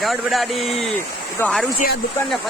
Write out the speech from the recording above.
ગડબડાડી. એ તો સારું છે આ દુકાનને.